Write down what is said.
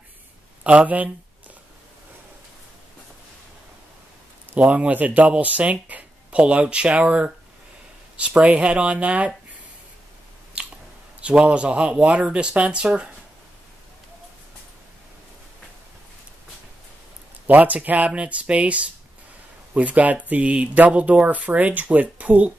Oven, along with a double sink, pull-out shower, spray head on that, as well as a hot water dispenser. Lots of cabinet space. We've got the double door fridge with